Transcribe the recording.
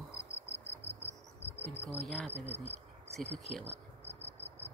เป็นกอหญ้าไปแบบนี้ สีเขียวๆอะ